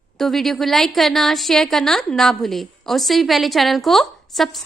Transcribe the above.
तो वीडियो को लाइक करना, शेयर करना ना भूलें और उससे भी पहले चैनल को सब्सक्राइब।